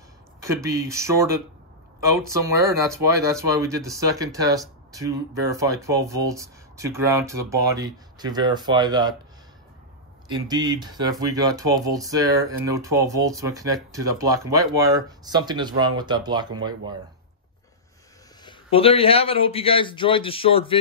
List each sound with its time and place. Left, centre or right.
0.4 s speech: centre
10.2 s speech: centre
18.4 s a man's voice: centre